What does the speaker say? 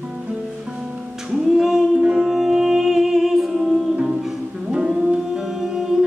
To a woeful